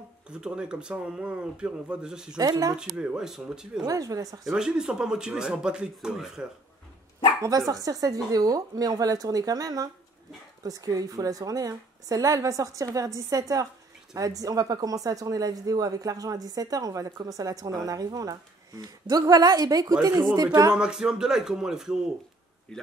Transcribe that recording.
Que vous tournez comme ça, au moins, au pire, on voit déjà si les gens sont Elle, là motivés. Ouais, ils sont motivés, genre. Ouais, je vais la sortir. Imagine, ils sont pas motivés, ils s'en battent les couilles, frère. On va sortir cette vidéo, mais on va la tourner quand même, hein. Parce qu'il faut la tourner, hein. Celle-là, elle va sortir vers 17h. On va pas commencer à tourner la vidéo avec l'argent à 17h, on va commencer à la tourner en arrivant, là. Donc voilà, et ben écoutez, Ouais, les frérots, mettez-moi n'hésitez pas. Un maximum de likes au moins, les frérots.